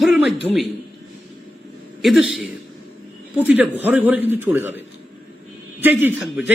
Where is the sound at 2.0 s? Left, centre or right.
Centre.